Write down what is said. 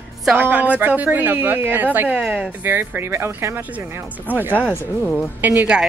So I found a sparkly blue notebook, and it's like very pretty. Oh, it kind of matches your nails. That's cute. Oh, it does. Ooh. And you guys,